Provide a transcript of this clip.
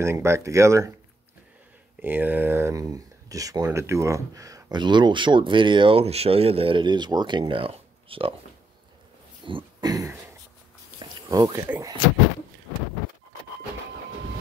Everything back together, and just wanted to do a little short video to show you that it is working now. So, okay.